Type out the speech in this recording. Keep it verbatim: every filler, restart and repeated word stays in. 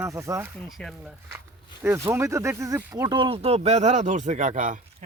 না চাচা? ইনশাল্লাহ। তে জমিতে দেখতেছি পটল তো বেধারা ধরছে কাকা।